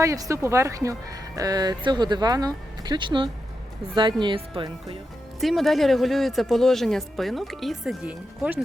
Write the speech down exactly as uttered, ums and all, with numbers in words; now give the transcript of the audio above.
Всю поверхню цього дивану, включно з задньою спинкою. В цій моделі регулюється положення спинок і сидінь. Кожне